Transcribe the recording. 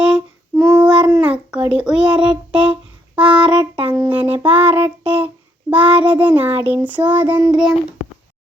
മൂവർണ്ണക്കൊടി ഉയരട്ടെ, പാറട്ടങ്ങനെ പാറട്ടെ ഭാരതനാടിൻ സ്വാതന്ത്ര്യം.